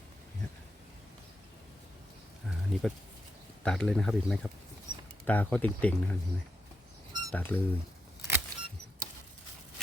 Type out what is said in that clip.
นี่ก็ ตัดเลยนะครับเห็นไหมครับ ตาเขาเต่งๆนะครับเห็นไหม ตัดเลย